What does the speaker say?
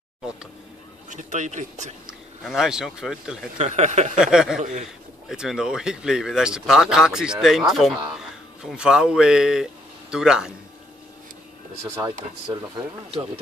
Musst nicht reinblitzen. Nein, nein, ist noch gefüttert. Jetzt müssen wir ruhig bleiben. Das ist der Parkassistent vom VW Touran. Wieso sagt er, es soll noch fahren? Du, aber